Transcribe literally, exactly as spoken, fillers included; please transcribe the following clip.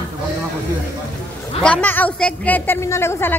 Cama, ¿a usted qué término le gusta la